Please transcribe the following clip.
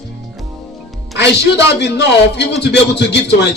I should have enough even to be able to give to my.